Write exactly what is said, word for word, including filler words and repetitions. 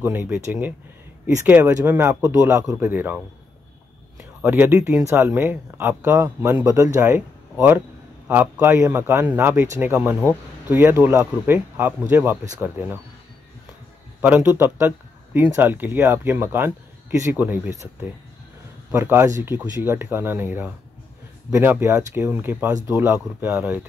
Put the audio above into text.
को नहीं बेचेंगे। इसके एवज में मैं आपको दो लाख रुपए दे रहा हूँ और यदि तीन साल में आपका मन बदल जाए और आपका यह मकान ना बेचने का मन हो तो यह दो लाख रुपए आप मुझे वापस कर देना, परंतु तब तक तीन साल के लिए आप ये मकान किसी को नहीं बेच सकते। प्रकाश जी की खुशी का ठिकाना नहीं रहा। बिना ब्याज के उनके पास दो लाख रुपए आ रहे थे।